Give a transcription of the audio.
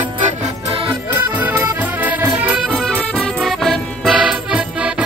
(no speech)